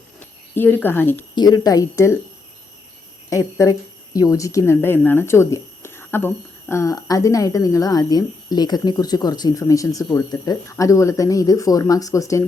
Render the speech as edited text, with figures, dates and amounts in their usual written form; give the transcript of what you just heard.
ഈ ഒരു കഹാനി, ഈ ഒരു ടൈറ്റിൽ എത്ര യോജിക്കുന്നുണ്ട് എന്നാണ് ചോദ്യം. അപ്പം അതിനായിട്ട് നിങ്ങൾ ആദ്യം ലേഖകനെ കുറിച്ച് കുറച്ച് ഇൻഫർമേഷൻസ് കൊടുത്തിട്ട്, അതുപോലെ തന്നെ ഇത് 4 മാർക്സ് ക്വസ്റ്റ്യൻ.